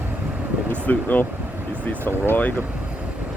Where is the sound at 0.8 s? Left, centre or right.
Left.